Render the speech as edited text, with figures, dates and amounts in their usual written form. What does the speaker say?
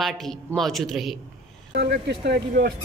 त्रिपाठी मौजूद रहे। किस तरह की व्यवस्था?